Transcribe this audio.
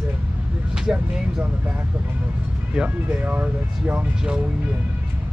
She's got names on the back of them of who they are. That's young Joey and.